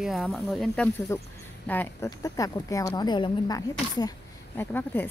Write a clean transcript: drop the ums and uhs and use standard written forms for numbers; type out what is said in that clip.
Thì mọi người yên tâm sử dụng. Đấy, tất cả cột kèo nó đều là nguyên bản hết trên xe. Đây các bác có thể.